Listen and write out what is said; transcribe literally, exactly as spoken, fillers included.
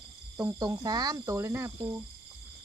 ตรงตรงๆสามตัวเลยนะปู